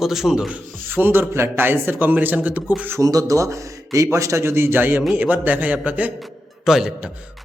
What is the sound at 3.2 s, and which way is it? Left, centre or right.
A man's voice, right.